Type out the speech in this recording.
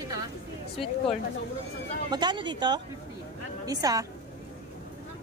Sweet corn. Magkano dito? Isa.